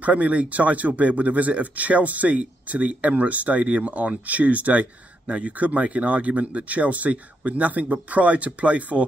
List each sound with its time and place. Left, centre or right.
0.0 s speech: right